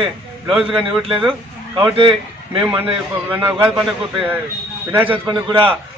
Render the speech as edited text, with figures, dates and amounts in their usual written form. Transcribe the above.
బ్లౌజులు కానీ ఇవ్వట్లేదు. కాబట్టి మేము మన ఉగాది పండుగ, వినాయక చవితి పండుగ కూడా.